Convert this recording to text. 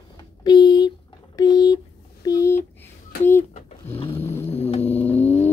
Beep, beep, beep, beep.